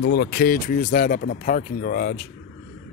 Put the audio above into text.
The little cage, we use that up in a parking garage.